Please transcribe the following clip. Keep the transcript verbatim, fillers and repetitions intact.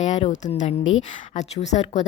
తయారవుతుందండి. అది చూసారు కదా.